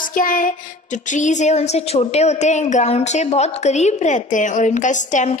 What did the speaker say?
क्या है, जो ट्रीज है उनसे छोटे होते हैं, ग्राउंड से बहुत करीब रहते हैं और इनका स्टेम।